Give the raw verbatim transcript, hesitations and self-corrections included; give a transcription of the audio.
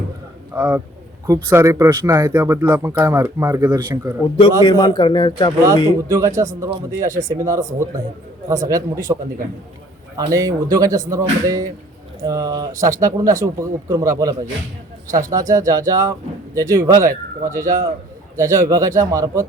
अ, खूप सारे प्रश्न आहेत, त्याबद्दल आपण काय मार्ग मार्गदर्शन करा? उद्योग निर्माण करण्याच्या मुळात पूर्वी उद्योगाच्या संदर्भामध्ये असे सेमिनार्स होत नाहीत, हा सगळ्यात मोठी शोकांतिका आहे. आणि उद्योगांच्या संदर्भामध्ये अ, शासनाकडून असे उप उपक्रम राबवला पाहिजे. शासनाच्या ज्या ज्या ज्या जे विभाग आहेत किंवा ज्या ज्या ज्या ज्या विभागाच्या मार्फत.